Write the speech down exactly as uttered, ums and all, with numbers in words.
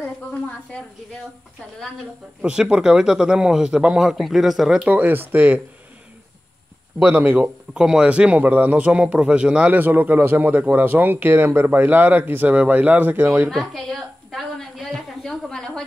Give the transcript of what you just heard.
Después vamos a hacer videos saludándolos porque... Pues sí, porque ahorita tenemos, este, vamos a cumplir este reto, este... Bueno, amigo, como decimos, ¿verdad? No somos profesionales, solo que lo hacemos de corazón. Quieren ver bailar, aquí se ve bailar, se quieren oír. Más que yo, Dago me envió la canción como a las ocho.